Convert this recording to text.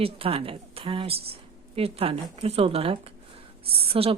Bir tane ters, bir tane düz olarak sıra.